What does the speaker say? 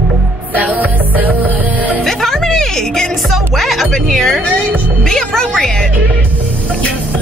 Fifth Harmony, getting so wet up in here. Be appropriate.